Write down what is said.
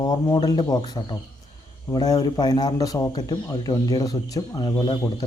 4 മോഡലിന്റെ ബോക്സ് കേട്ടോ. ഇവിടെ ഒരു 16-ന്റെ സോക്കറ്റും ഒരു 20യുടെ സ്വിച്ചും അതേപോലെ കൊടുത്തിട്ടുണ്ട്.